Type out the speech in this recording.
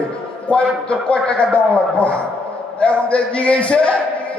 কয় তোর কয় টাকা দেওয়া লাগবো? এখন জিজ্ঞেসে।